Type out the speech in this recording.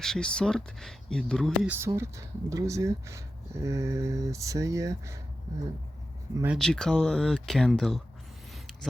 Перший сорт і другий сорт, друзі, це є Magical Candle.